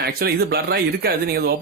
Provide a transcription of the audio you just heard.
ஆக்சுவலா இது பிளர்ரா இருக்காது. நீங்க.